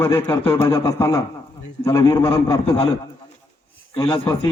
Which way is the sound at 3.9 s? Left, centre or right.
Centre.